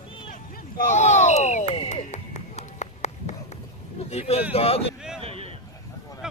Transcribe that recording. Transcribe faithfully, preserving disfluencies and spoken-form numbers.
Oh! Good defense, dog.